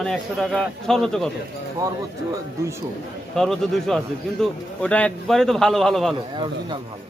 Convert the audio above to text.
মানে 100 টাকা। সর্বোচ্চ কত? সর্বোচ্চ 200। সর্বোচ্চ 200 আছে, কিন্তু ওটা একবারে তো ভালো ভালো ভালো। অরিজিনাল ভালো।